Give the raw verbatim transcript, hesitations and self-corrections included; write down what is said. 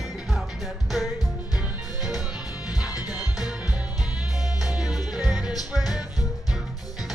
Hopped that train. Hopped that train. He was headed west.